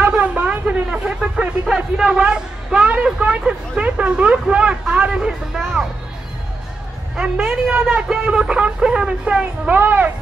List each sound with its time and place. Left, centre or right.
0.2 s a sound: centre
4.6 s speech: centre
5.6 s a woman's voice: centre
7.2 s a woman's voice: centre; by 10.1 s right